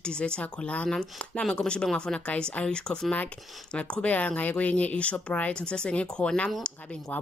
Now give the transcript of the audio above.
Dessert yakho lana. Nama nkomishi bengwafuna guys, Irish coffee mug. Ngaqhubeka ngaye kwenye i-Shoprite, ngisese ngikhona ngabe.